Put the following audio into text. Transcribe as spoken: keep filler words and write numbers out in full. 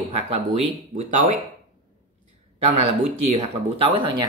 Hoặc là buổi buổi tối. Trong này là buổi chiều hoặc là buổi tối thôi nha.